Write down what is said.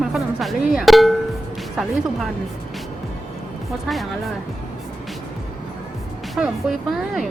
มือนขนมสาลี่อ่ะ สาลี่สุพรรณ รสชาติอย่างนั้นเลย ขนมปุยฝ้าย